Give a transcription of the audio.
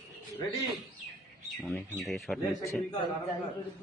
মনি এখান থেকে শট নিচ্ছে।